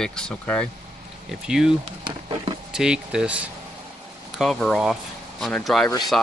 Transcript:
Okay, if you take this cover off on a driver's side.